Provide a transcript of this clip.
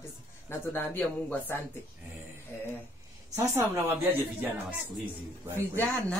Na tunaambia Mungu asante. Sasa mnawaambiaje vijana wa siku hizi? Vijana.